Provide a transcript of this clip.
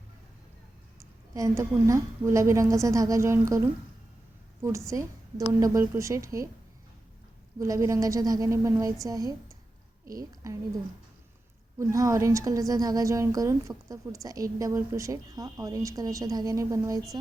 त्यानंतर पुन्हा गुलाबी रंगाचा धागा जॉईन करून पुढचे 2 डबल क्रोशेट हे गुलाबी रंगाच्या धाग्याने बनवायचे आहेत, 1 आणि 2. पुन्हा ऑरेंज कलरचा धागा जॉईन करून फक्त पुढचा एक डबल क्रोशेट हा ऑरेंज कलरच्या धाग्याने बनवायचा.